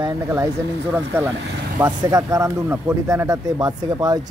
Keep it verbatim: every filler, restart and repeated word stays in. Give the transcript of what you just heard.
Van එක licence insurance කරලා නැහැ. බස් එකක් අරන් දුන්නා. පොඩි තැනටත් ඒ බස් එක පාවිච්චි.